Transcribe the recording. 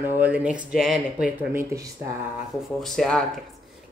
Le next gen e poi attualmente ci sta forse Alcaraz.